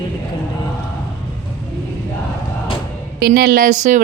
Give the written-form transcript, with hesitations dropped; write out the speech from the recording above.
പിന്നെ എല്ലാ ദിവസവും.